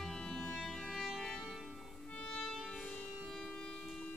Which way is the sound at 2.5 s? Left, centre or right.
Centre.